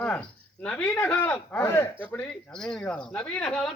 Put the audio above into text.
நவீன காலம். எப்படி? நவீன காலம். நவீன காலம்.